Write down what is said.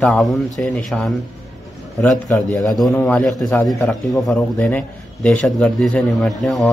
तआवुन से निशान रद्द कर दिया गया। दोनों ममालिक इक़्तिसादी तरक्की को फ़रोग़ देने, दहशत गर्दी से निपटने और।